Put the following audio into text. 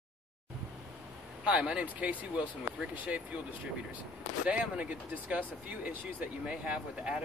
Hi, my name's Casey Wilson with Ricochet Fuel Distributors. Today I'm going to discuss a few issues that you may have with the